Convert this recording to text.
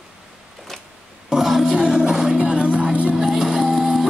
We're gonna rock you, baby.